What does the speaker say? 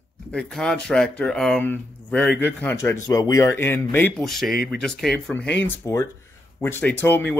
A contractor, very good contractor as well. We are in Maple Shade. We just came from Hainesport, which they told me